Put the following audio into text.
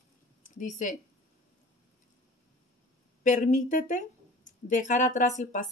Dice, permítete dejar atrás el pasado.